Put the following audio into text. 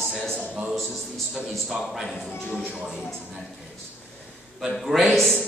Says of Moses, he's writing to a Jewish audience in that case. But grace